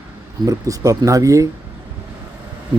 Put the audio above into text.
અમૃત પુષ્પ અપનાવીએ.